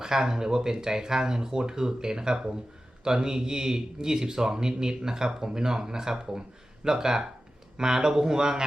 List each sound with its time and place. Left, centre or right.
0.0 s speech: centre